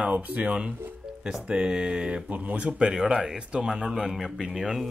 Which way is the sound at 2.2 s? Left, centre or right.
Right.